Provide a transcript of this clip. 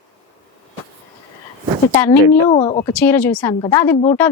Turning లో ఒక చీర చూసాం కదా, అది బూటా.